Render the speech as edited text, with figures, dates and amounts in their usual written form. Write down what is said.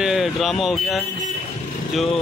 Drama हो गया है जो।